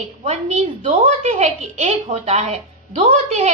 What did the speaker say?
One means दो होते हैं कि एक होता है? दो होते हैं।